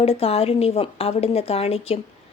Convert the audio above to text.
കാരുണ്യവും അവിടുന്ന് കാണിക്കും.